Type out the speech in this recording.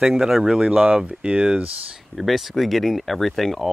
Thing that I really love is you're basically getting everything all